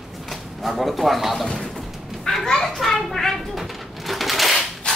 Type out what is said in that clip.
Agora eu tô armada, amor. Agora eu tô armado.